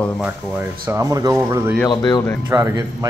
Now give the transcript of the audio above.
The microwave. So I'm gonna go over to the yellow building and try to get